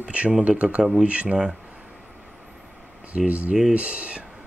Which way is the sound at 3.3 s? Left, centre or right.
Right.